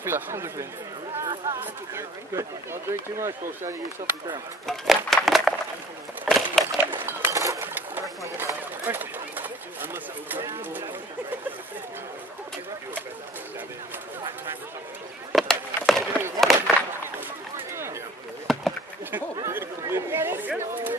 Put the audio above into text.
Good. Don't drink too much, folks. Out of yourself the ground.